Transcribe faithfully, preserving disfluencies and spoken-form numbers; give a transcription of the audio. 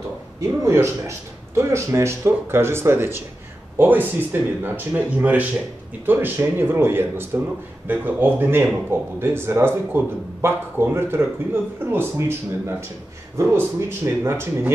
To. Imamo još nešto. To još nešto kaže sledeće. Ovaj sistem jednačina ima rešenje. I to rešenje je vrlo jednostavno. Dakle, ovde nema pobude, za razliku od buck konvertera koji ima vrlo sličnu jednačinu. Vrlo slične jednačine.